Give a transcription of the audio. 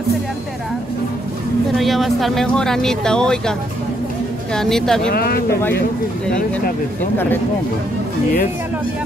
Se le alteraron. Pero ya va a estar mejor, Anita, oiga. Que Anita bien bonito baile, le dijeron el carrete. Y es.